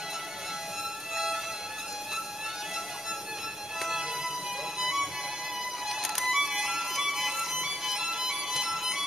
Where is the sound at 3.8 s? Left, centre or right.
Centre.